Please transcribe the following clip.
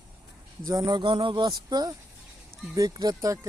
জনগণও বাঁচবে, বিক্রেতা।